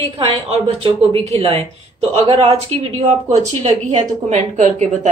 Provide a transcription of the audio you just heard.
खाएं और बच्चों को भी खिलाएं। तो अगर आज की वीडियो आपको अच्छी लगी है तो कमेंट करके बताएं।